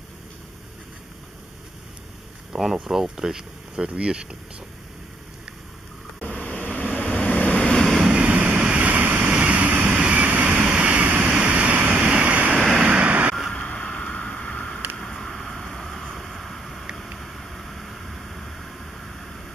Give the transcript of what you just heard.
Bahnhof Rothrist verwüstet.